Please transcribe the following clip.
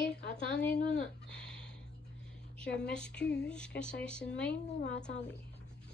Attendez, non, non. Je m'excuse que ça ait de même, mais attendez.